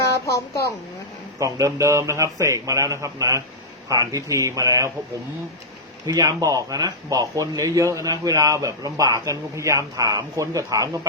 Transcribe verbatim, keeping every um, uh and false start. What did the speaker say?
พร้อมกล่องนะคะ กล่องเดิมๆนะครับ เสกมาแล้วนะครับนะ ผ่านพิธีมาแล้วเพราะผม พยายามบอกนะนะบอกคนเยอะๆนะเวลาแบบลำบากกันก็พยายามถามคนก็ถามกันไป